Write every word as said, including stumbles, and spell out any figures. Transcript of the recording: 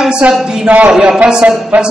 پانصد دینار یا پانصد.